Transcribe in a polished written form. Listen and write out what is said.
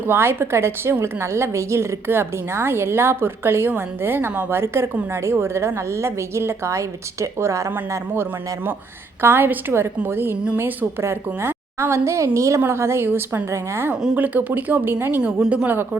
வாய்ப்பு கிடச்சி உங்களுக்கு நல்ல வெயில் இருக்குது அப்படின்னா எல்லா பொருட்களையும் வந்து நம்ம வறுக்கிறதுக்கு முன்னாடி ஒரு தடவை நல்ல வெயிலில் காய வச்சுட்டு ஒரு அரை மணி நேரமோ ஒரு மணி நேரமோ காய வச்சுட்டு வறுக்கும்போது இன்னுமே சூப்பராக இருக்குங்க. நான் வந்து நீல மிளகா தான் யூஸ் பண்ணுறேங்க. உங்களுக்கு பிடிக்கும் அப்படின்னா நீங்கள் குண்டு மிளகா கூட.